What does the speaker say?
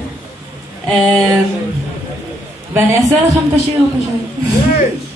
ואני אעשה לכם את השיר פשוט.